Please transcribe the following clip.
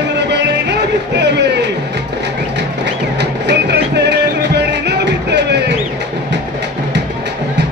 ಹೆದರಬೇಡಿ, ನಾವಿದ್ದೇವೆ. ಸಂತ್ರಸ್ತೆಯರೇ ಹೆದರಬೇಡಿ, ನಾವಿದ್ದೇವೆ.